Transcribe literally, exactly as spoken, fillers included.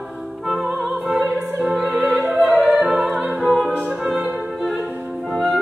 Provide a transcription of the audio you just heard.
Auf ins Leben schwingen.